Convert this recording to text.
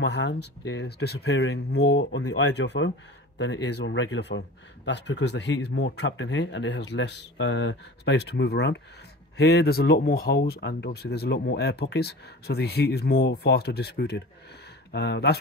My hands is disappearing more on the iGel foam than it is on regular foam. That's because the heat is more trapped in here and it has less space to move around. Here there's a lot more holes and obviously there's a lot more air pockets, so the heat is more faster distributed. That's